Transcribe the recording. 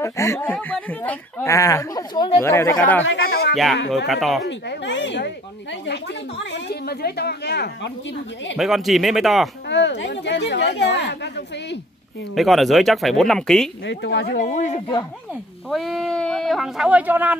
À, bữa này thấy cá to. Dạ, rồi cá to. Mấy con chim ấy mới to. Mấy con ở dưới chắc phải 4-5 kg. Thôi Hoàng Sáu ơi cho nó ăn.